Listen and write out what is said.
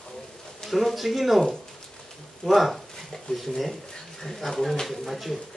その次のはですね、あ、ごめんなさい、間違えた。